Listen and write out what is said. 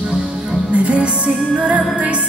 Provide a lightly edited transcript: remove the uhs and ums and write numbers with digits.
Me ves ignorante y